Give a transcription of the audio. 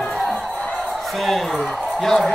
C'est.